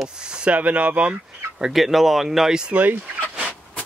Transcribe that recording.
Seven of them are getting along nicely.